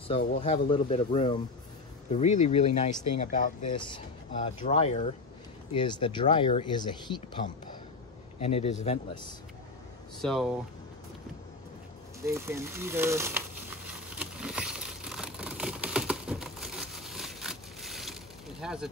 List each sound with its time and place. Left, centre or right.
0.1 s speech: left
7.4 s speech: left
10.2 s speech: centre
12.2 s crumpling: centre